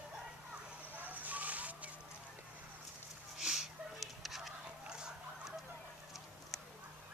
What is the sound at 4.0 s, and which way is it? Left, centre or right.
Fowl, centre.